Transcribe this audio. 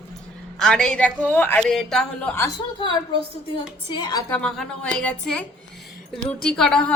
আর এই দেখো, আর এটা হলো আসল খাওয়ার প্রস্তুতি হচ্ছে। আটা মাখানো হয়ে গেছে, রুটি করা।